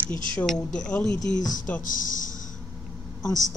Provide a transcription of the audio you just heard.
It shows the LED starts.